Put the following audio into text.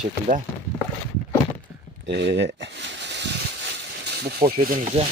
Şekilde bu poşetimizi.